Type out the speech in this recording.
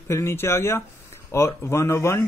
फिर नीचे आ गया और 101।